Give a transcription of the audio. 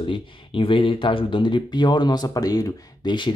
Ali, em vez de ele estar ajudando, ele piora o nosso aparelho, deixa ele